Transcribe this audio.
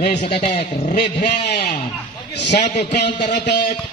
Reset attack Ridwan. Satu counter attack.